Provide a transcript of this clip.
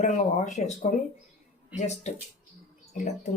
శుభ్రంగా వాష్ చేసుకొని జస్ట్ ఇలా.